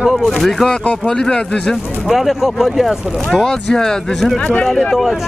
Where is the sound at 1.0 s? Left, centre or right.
Centre.